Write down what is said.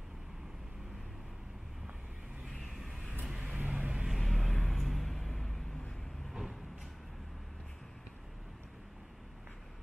(no speech)